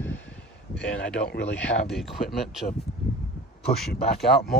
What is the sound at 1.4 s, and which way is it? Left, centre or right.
Speech, centre.